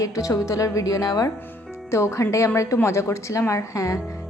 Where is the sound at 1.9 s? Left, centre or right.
Left.